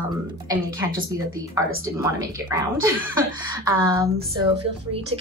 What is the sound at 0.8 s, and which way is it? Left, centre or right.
Speech, centre.